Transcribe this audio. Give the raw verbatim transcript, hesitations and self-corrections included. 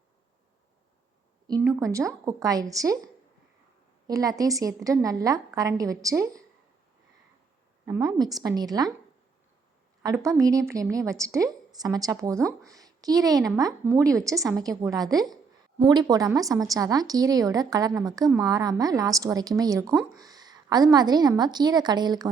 இன்னும் கொஞ்சம் குக் ஆயிடுச்சு. எல்லாத்தையும் சேர்த்துட்டு நல்லா கரண்டி வச்சு நம்ம மிக்ஸ் பண்ணிடலாம். அடுப்பை மீடியம் ஃப்ளேம்லேயே வச்சுட்டு சமைச்சா போதும். கீரையை நம்ம மூடி வச்சு சமைக்கக்கூடாது. மூடி போடாமல் சமைச்சாதான் கீரையோட கலர் நமக்கு மாறாமல் லாஸ்ட் வரைக்குமே இருக்கும். அது மாதிரி நம்ம கீரை கடையலுக்கு.